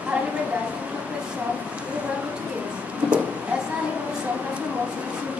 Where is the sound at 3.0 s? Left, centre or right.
Right.